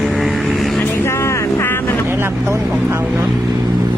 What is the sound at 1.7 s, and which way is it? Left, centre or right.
Vehicle, left.